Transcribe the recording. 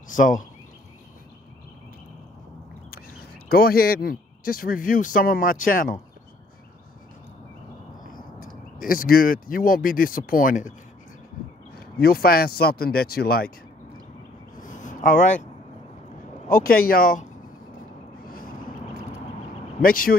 So go ahead and just review some of my channel. It's good. You won't be disappointed. You'll find something that you like. All right. Okay, y'all. Make sure